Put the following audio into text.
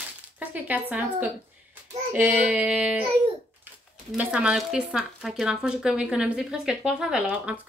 Presque 400 en tout cas. Mais ça m'en a coûté 100. Fait que dans le fond, j'ai comme économisé presque 300 $. En tout